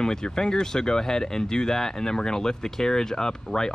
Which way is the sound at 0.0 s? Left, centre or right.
Left.